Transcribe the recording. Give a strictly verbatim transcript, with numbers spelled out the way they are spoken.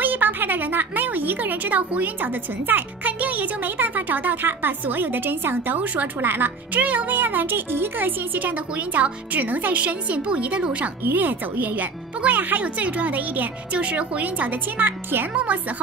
义帮派的人呢，没有一个人知道胡云角的存在，肯定也就没办法找到他，把所有的真相都说出来了。只有魏嬿婉这一个信息站的胡云角，只能在深信不疑的路上越走越远。不过呀，还有最重要的一点，就是胡云角的亲妈田嬷嬷死后。